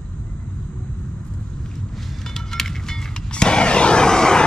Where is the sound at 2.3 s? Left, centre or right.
Centre.